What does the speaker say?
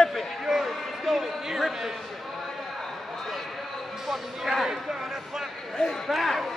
Rip it. Rip this shit. Back. Back.